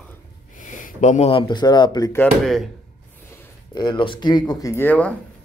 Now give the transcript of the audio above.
Vamos a empezar a aplicarle los químicos que lleva.